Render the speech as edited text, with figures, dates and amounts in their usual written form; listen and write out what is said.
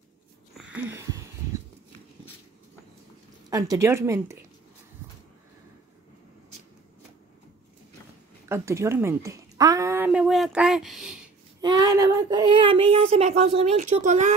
Anteriormente. Anteriormente. ¡Ah, me voy a caer! ¡Ah, me voy a caer! A mí ya se me consumió el chocolate.